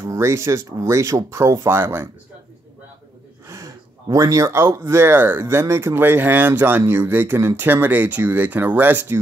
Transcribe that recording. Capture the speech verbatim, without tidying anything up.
Racist racial profiling. When you're out there, then they can lay hands on you, they can intimidate you, they can arrest you.